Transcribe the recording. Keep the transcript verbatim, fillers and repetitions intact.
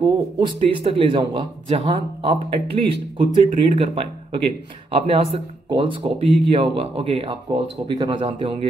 उस स्टेज तक ले जाऊंगा जहां आप एटलीस्ट खुद से ट्रेड कर पाएँ। ओके, आपने आज तक कॉल्स कॉपी ही किया होगा। ओके, आप कॉल्स कॉपी करना जानते होंगे।